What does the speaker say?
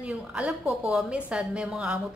Yung alam ko po, minsan may mga amo.